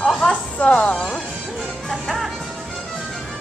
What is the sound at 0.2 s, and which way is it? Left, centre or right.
Music, left.